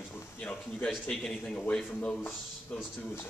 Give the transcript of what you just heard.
You know, can you guys take anything away from those two?